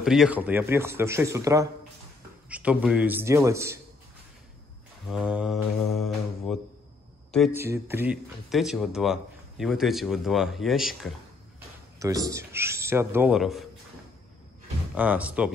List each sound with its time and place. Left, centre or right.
0.0 s a man's voice: centre
5.1 s mantra: centre
7.3 s a man's voice: centre
15.0 s speech: centre